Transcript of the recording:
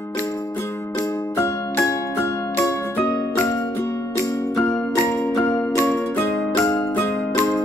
(no speech)